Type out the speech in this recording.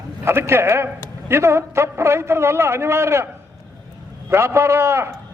ಅದಕ್ಕೆ ಇದು ತಪ್ಪು ರೈತರದಲ್ಲ, ಅನಿವಾರ್ಯ ವ್ಯಾಪಾರ.